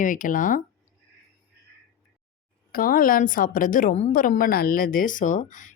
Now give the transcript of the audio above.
வைக்கலாம். காளான் சாப்பிட்றது ரொம்ப ரொம்ப நல்லது. ஸோ.